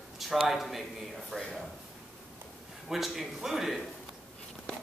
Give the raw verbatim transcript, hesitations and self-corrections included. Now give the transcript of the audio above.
Tried to make me afraid of, which included.